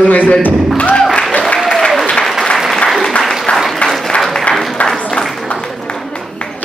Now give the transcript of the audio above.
My set.